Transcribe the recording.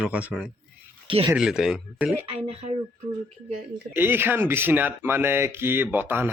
ৰকা চৰাই কি খাই দিলি তই? এইখন বিচনাত মানে কি বতাহ।